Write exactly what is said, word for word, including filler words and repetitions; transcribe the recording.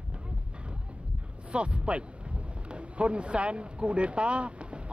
Suspect Hun Sen coup d'état.